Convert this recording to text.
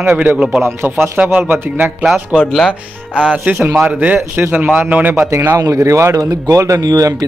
வாங்க வீடியோக்குள்ளே போகலாம். So first of all பார்த்தீங்கன்னா கிளாஷ் ஸ்குவாடில் சீசன் மாறுது. சீசன் மாறினோடனே பார்த்தீங்கன்னா உங்களுக்கு ரிவார்டு வந்து கோல்டன் யூஎம்பி.